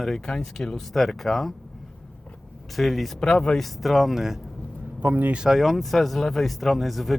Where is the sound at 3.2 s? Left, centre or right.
Centre.